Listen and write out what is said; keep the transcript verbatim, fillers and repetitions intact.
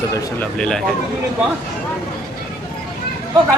दर्शन लाभलेलं आहे.